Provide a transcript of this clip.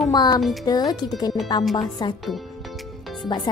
Rumah meter, kita kena tambah 1. Sebab